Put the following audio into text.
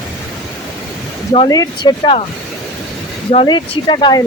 জলের ছিটা, জলের ছিটা গায়ে।